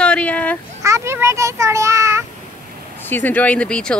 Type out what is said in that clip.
Soria. Happy birthday, Soria. She's enjoying the beach a